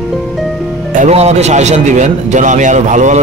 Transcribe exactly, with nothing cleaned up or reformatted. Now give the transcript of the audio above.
এবং আমাকে সাজেশন দিবেন যেন আমি আরও ভালো ভালো।